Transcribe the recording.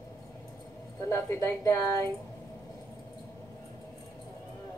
Ito na, Ate Dayday.